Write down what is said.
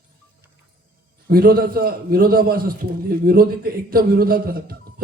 विरोधाचा विरोधाभास असतो, म्हणजे विरोधी एकदम विरोधात राहतात.